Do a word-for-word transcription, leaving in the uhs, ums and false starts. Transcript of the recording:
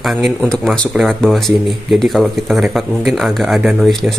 angin untuk masuk lewat bawah sini. Jadi kalau kita ngerekod mungkin agak ada noise-nya.